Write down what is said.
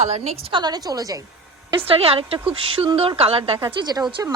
Colour, next কালারে চলে যাই। নেক্সটারই আরেকটা খুব সুন্দর কালার দেখাচ্ছি, যেটা হচ্ছে।